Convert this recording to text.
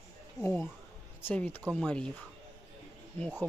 О, це від комарів.